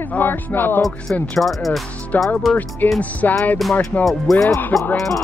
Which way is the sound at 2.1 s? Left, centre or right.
Left.